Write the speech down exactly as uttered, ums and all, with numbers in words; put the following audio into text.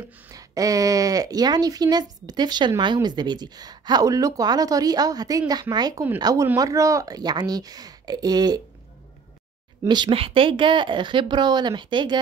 آه يعني في ناس بتفشل معاهم الزبادي. هقول لكم على طريقة هتنجح معاكم من أول مرة، يعني آه مش محتاجة خبرة ولا محتاجة.